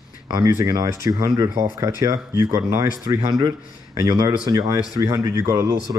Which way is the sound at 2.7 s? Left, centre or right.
Right.